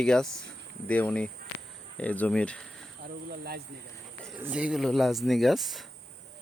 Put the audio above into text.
গাছ দিয়ে উনি এই জমির যেগুলো লাজনি গাছ।